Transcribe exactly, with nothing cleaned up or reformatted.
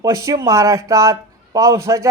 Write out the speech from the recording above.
पश्चिम महाराष्ट्रात पावसाच्या.